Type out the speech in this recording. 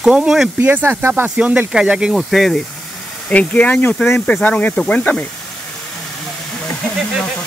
¿Cómo empieza esta pasión del kayak en ustedes? ¿En qué año ustedes empezaron esto? Cuéntame.